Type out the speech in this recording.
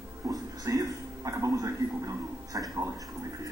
Ou seja, sem isso, acabamos aqui cobrando $7 por um refrigerante.